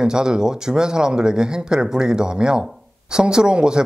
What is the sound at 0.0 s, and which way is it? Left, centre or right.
Speech, centre.